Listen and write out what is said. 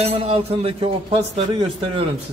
Hemen altındaki o pasları gösteriyorum size.